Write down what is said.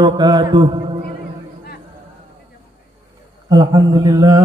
Wabarakatuh. Alhamdulillah.